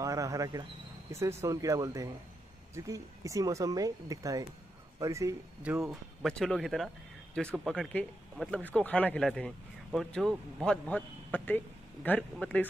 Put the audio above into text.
हरा हरा कीड़ा, इसे सोन कीड़ा बोलते हैं, जो कि इसी मौसम में दिखता है। और इसे जो बच्चे लोग हैं ना, जो इसको पकड़ के मतलब इसको खाना खिलाते हैं, और जो बहुत बहुत पत्ते घर मतलब।